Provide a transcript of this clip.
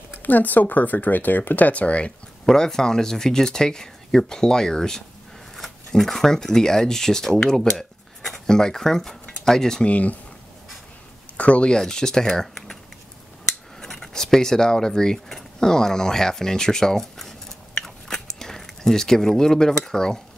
That's so perfect right there, but that's alright. What I've found is if you just take your pliers and crimp the edge just a little bit, and by crimp, I just mean curl the edge just a hair. Space it out every, oh, I don't know, half an inch or so. And just give it a little bit of a curl.